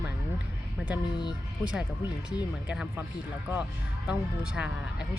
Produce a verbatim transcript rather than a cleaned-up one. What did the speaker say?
เหมือนมันจะมีผู้ชายกับผู้หญิงที่เหมือนกระทำความผิด แล้วก็ต้องบูชาไอ้ผู้